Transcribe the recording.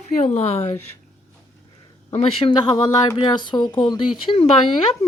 Yapıyorlar. Ama şimdi havalar biraz soğuk olduğu için banyo yapmıyorlar.